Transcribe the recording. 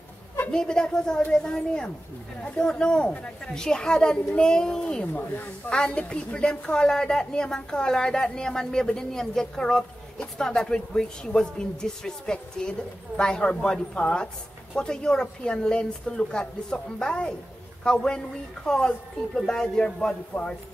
Maybe that was always her name. I don't know. She had a name. And the people them call her that name and call her that name, and maybe the name get corrupt. It's not that she was being disrespected by her body parts. What a European lens to look at the something by. Because when we call people by their body parts,